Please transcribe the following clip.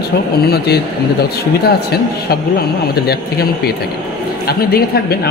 সহ অন্যান্য যে আমাদের সুবিধা আছেন সবগুলো আমরা আমাদের ল্যাব থেকে আমরা পেয়ে থাকি। আপনি দেখে থাকবেন।